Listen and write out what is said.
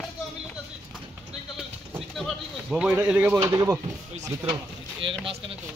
বাবু, এটা এদিকে বো, এদিকে বো, ভিতরে। এর মাঝখানে তো।